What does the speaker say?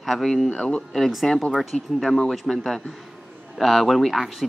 Having an example of our teaching demo, which meant that when we actually